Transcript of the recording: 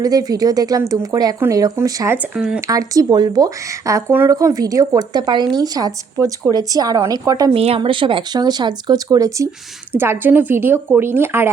হলুদের ভিডিও দেখলাম দুম করে এখন এরকম সাজ। আর কি বলবো, কোনো রকম ভিডিও করতে পারিনি, সাজগোজ করেছি আর অনেক কটা মেয়ে আমরা সব একসঙ্গে সাজগোজ করেছি, যার জন্য ভিডিও করিনি। আর।